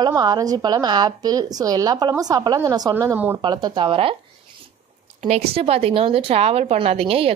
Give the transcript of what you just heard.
Orange பழம், apple, so எல்லா பழமும் சாப்பிடலாம், இந்த நான் சொன்ன அந்த 3 பழத்தை தவிர. நெக்ஸ்ட்டு பார்த்தீங்கன்னா வந்து ட்ராவல் பண்ணாதீங்க.